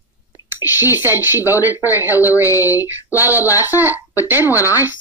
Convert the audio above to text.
She said she voted for Hillary, blah, blah, blah. But then when I